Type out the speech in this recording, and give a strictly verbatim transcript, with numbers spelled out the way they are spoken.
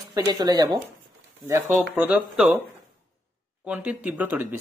পেজে চলে যাব। দেখো, প্রদত্ত কোনটির তীব্র তড়িৎ।